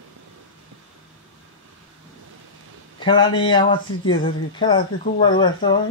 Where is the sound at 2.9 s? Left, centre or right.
Centre.